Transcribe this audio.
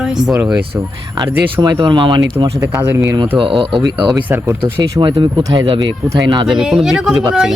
বড় হয়েছো। আর যে সময় তোমার মামানি তোমার সাথে কাজের মেয়ের মতো অবিচার করতো, সেই সময় তুমি কোথায় যাবে কোথায় না যাবে কোনো দিক খুঁজে পাচ্ছিলে।